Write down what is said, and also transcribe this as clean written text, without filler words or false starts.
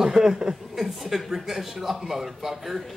And said, bring that shit on, motherfucker.